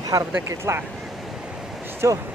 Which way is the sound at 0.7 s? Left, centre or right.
Right.